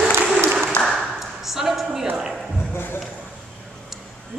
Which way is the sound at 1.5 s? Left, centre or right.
Centre.